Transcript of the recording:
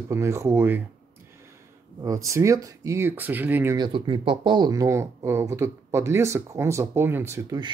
Хвои цвет. И, к сожалению, у меня тут не попало, но вот этот подлесок, он заполнен цветущей.